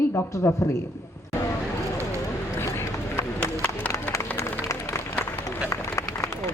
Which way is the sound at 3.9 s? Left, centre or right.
Left.